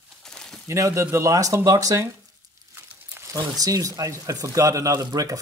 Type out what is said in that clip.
You know, the last unboxing? Well, it seems I forgot another brick of